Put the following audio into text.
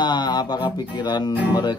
Apakah pikiran mereka